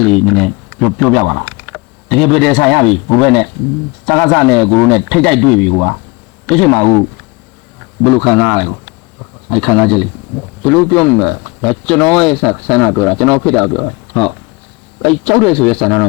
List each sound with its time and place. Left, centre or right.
0.0 s speech: centre
8.0 s speech: centre